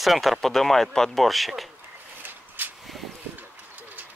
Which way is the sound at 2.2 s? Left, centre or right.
Right.